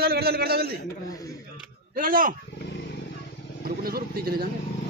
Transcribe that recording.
जाओ, निकल जाओ, निकल जाओ, जल्दी निकल जाओ। रुकने से रुकते चले जाएंगे।